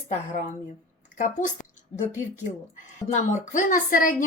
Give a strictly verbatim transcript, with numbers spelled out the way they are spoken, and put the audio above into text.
Грамів. Капуста до пів кіло. Одна морквина середня.